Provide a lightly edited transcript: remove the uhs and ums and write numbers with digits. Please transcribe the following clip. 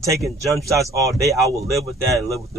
Taking jump shots all day, I will live with that and live with the